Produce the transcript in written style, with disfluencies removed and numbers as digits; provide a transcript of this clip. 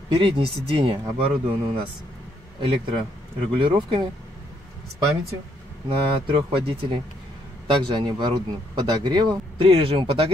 Передние сиденья оборудованы у нас электрорегулировками с памятью на трех водителей. Также они оборудованы подогревом. Три режима подогрева.